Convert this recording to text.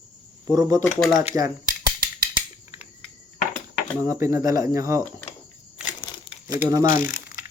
Puro buto po lahat yan. Mga pinadala niya ho. Ito naman.